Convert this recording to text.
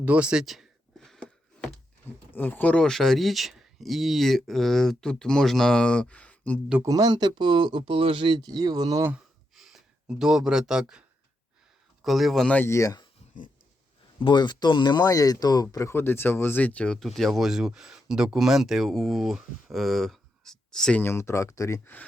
Досить хороша річ. І тут можна документи положити, і воно добре так, коли вона є. Бо в том немає, і то приходиться возити. Тут я возю документи у синьому тракторі.